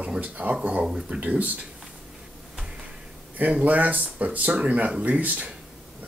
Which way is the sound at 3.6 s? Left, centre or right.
Right.